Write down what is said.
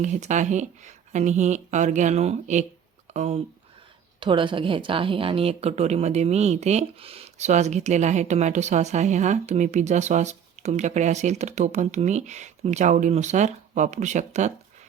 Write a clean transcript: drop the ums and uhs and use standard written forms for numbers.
घ्यायचा आहे आणि हे ऑर्गॅनो एक थोडासा घ्यायचा आहे आणि एक कटोरीमध्ये मी इथे सॉस घेतलेला आहे. टोमॅटो सॉस आहे हा. तुम्ही पिझ्झा सॉस तुमच्याकडे असेल तर तो पण तुम्ही तुमच्या आवडीनुसार वापरू शकतात.